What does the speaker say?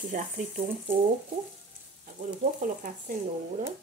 Já fritou um pouco. Agora eu vou colocar a cenoura.